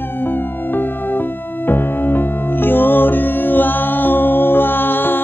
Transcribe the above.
夜は終わ。